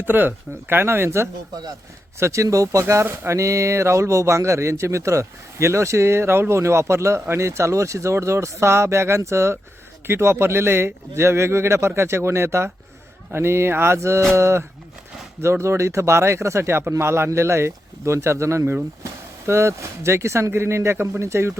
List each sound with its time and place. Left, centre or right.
0.0 s a man's voice: right